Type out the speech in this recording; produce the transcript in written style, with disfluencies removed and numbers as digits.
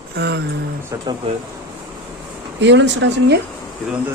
Setup. இது எவ்வளோ start ஆகுது? இது வந்து.